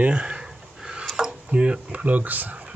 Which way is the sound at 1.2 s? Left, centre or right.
Centre.